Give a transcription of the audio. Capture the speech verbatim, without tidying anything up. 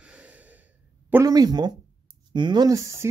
Por lo mismo, no necesito